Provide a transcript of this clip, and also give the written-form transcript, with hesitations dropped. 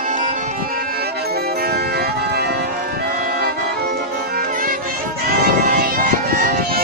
(no speech)